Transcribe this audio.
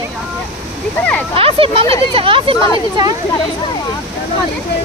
दिख रहा है? आसिफ मम्मी की चाय, आसिफ मम्मी की चाय।